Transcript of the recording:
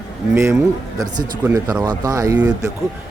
మేము దర్శించుకున్న తర్వాత అయోధ్యకు.